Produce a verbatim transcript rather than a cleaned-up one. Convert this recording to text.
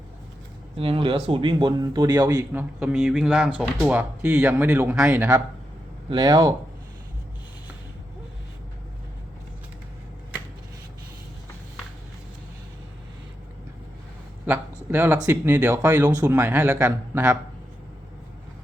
ยังเหลือสูตรวิ่งบนตัวเดียวอีกเนาะก็มีวิ่งล่างสองตัวที่ยังไม่ได้ลงให้นะครับ แล้ว หลักแล้วหลักสิบนี่เดี๋ยวค่อยลงสูตรใหม่ให้แล้วกันนะครับ